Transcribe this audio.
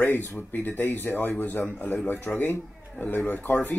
Raves would be the days that I was a low-life druggie, a low-life car thief.